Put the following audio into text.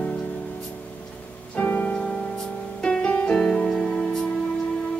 (no speech)